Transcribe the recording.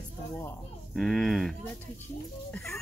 The wall. Is that too cheap?